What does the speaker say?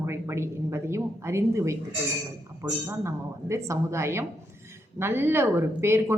முறைப்படி என்பதையும் அறிந்து வைத்துக் கொள்ளுங்கள். அப்பொழுதுதான் நம்ம வந்து சமுதாயம் நல்ல ஒரு பேர்.